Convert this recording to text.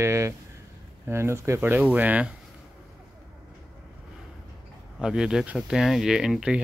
नुस्खे पड़े हुए हैं, आप ये देख सकते हैं। ये एंट्री।